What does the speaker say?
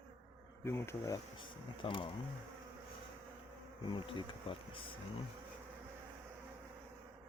Yumurtalar atmışsın. Tamam. Yumurtayı kapatmışsın.